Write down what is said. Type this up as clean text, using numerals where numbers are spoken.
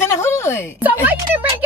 In the hood. So why you didn't bring